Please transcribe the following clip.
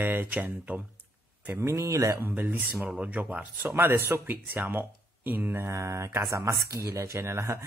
100 femminile, un bellissimo orologio quarzo, ma adesso qui siamo in casa maschile, cioè nella